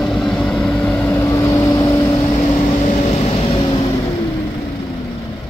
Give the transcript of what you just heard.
(no speech)